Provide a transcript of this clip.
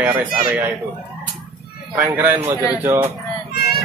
Rest area itu. Keren-keren Mojorejo.